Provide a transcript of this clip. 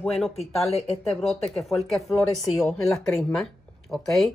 Bueno, quitarle este brote que fue el que floreció en las crismas, ¿ok?